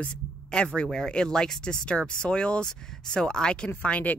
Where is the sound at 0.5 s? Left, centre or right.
Left.